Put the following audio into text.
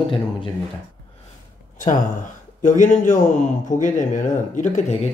되는 문제입니다. 자, 여기는 좀 보게 되면은 이렇게 되겠죠.